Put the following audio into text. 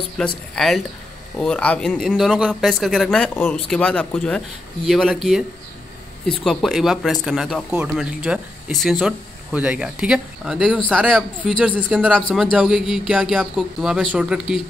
Plus Alt और आप इन दोनों को प्रेस करके रखना है और उसके बाद आपको जो है ये वाला की है इसको आपको एक बार प्रेस करना है तो आपको ऑटोमेटिकली जो है स्क्रीनशॉट हो जाएगा, ठीक है। देखो सारे आप फीचर्स इसके अंदर आप समझ जाओगे कि क्या क्या आपको वहाँ पे शॉर्टकट की।